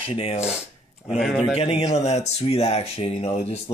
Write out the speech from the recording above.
Ale. You know, they're getting in on that sweet action, you know, just